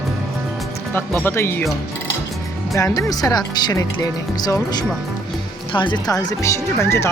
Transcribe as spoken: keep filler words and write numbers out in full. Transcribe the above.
Bak baba da yiyor. Beğendin mi Serhat pişen etlerini? Güzel olmuş mu? Taze taze pişince bence daha